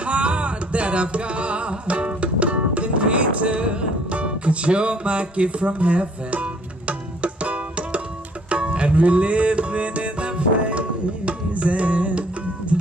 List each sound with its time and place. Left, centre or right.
0.0 s music: right